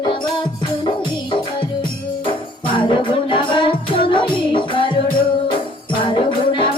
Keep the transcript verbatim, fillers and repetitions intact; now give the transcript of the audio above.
వచ్చును ఈశ్వరుడు. పరుగున వచ్చును ఈశ్వరుడు, పరుగున.